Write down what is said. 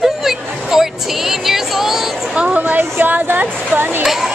Like 14 years old. Oh my god, that's funny.